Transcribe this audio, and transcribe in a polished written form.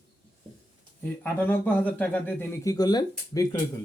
এই 98,000 টাকা দিয়ে তিনি কি করলেন? বিক্রয় করলেন।